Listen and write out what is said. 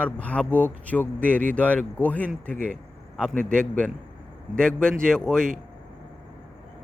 ভাবুক চোখ দিয়ে হৃদয়ের গহীন থেকে আপনি দেখবেন যে ওই।